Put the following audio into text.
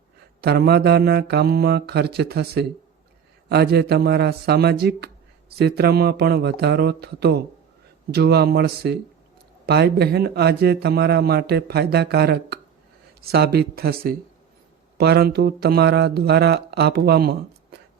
ધર્માદાના કામમાં ખર્ચ થશે. આજે તમારા સામાજિક ક્ષેત્રમાં પણ વધારો થતો જોવા મળશે. ભાઈ બહેન આજે તમારા માટે ફાયદાકારક સાબિત થશે, પરંતુ તમારા દ્વારા આપવામાં.